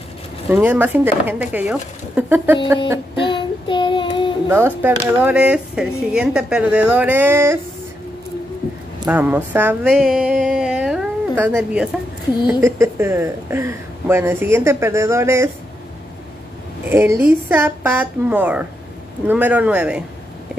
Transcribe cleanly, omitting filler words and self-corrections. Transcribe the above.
Niña es más inteligente que yo. Dos perdedores. El siguiente perdedor es... Vamos a ver. ¿Estás nerviosa? Sí. Bueno, el siguiente perdedor es Elisa Patmore, número 9.